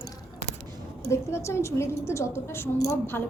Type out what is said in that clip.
দেখতে পাচ্ছ আমি চুলে কিন্তু যতটা সম্ভব ভালো।